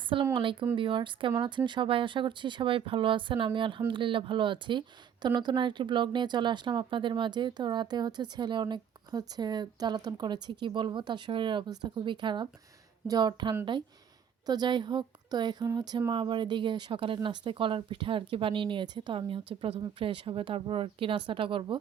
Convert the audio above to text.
আসসালামু আলাইকুম ভিউয়ার্স, কেমন আছেন সবাই? আশা করছি সবাই ভালো আছেন। আমি আলহামদুলিল্লাহ ভালো আছি। তো নতুন আরেকটি ব্লগ নিয়ে চলে আসলাম আপনাদের মাঝে। তো রাতে হচ্ছে ছেলে অনেক হচ্ছে জ্বালাতন করেছে, কি বলবো, তার শরীরের অবস্থা খুবই খারাপ, জ্বর ঠান্ডায়। তো যাই হোক, তো এখন হচ্ছে মা আবার এদিকে সকালের নাস্তায় কলার পিঠা আর কি বানিয়ে নিয়েছে। তো আমি হচ্ছে প্রথমে ফ্রেশ হবে, তারপর আর কি নাস্তাটা করব।